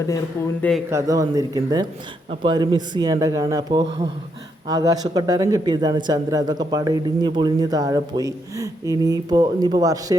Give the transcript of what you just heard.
പൂവിന്റെ കഥ വന്നിരിക്കുന്നുണ്ട്. അപ്പോൾ അവർ മിസ് ചെയ്യാണ്ട് കാണുക. അപ്പോൾ ആകാശക്കൊട്ടാരം കിട്ടിയതാണ് ചന്ദ്ര. അതൊക്കെ പാടെ ഇടിഞ്ഞ് പൊളിഞ്ഞ് താഴെ പോയി. ഇനിയിപ്പോൾ വർഷ.